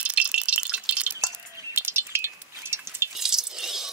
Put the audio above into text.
(no speech)